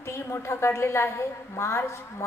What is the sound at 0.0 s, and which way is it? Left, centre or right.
A woman's voice, left.